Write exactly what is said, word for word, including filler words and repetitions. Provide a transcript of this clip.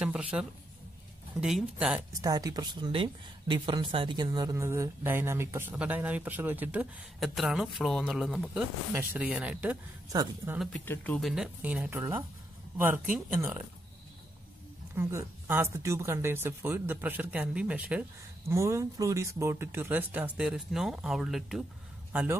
പ്രഷറിന്റെയും static പ്രഷറിന്റെയും difference ആയിരിക്കും എന്ന് പറയുന്നത് ഡൈനാമിക് പ്രഷർ. അപ്പോൾ ഡൈനാമിക് പ്രഷർ വെച്ചിട്ട് എത്രയാണ് ഫ്ലോ എന്നുള്ളത് നമുക്ക് മെഷർ ചെയ്യാനായിട്ട് സാധിക്കും. അതാണ് പിറ്ററ്റ് ട്യൂബിന്റെ മെയിനായിട്ടുള്ള വർക്കിംഗ് എന്ന് പറയുന്നത്. നമുക്ക് as the tube contains a fluid, the pressure can be measured. Moving fluid is brought to rest as there is no outlet to allow.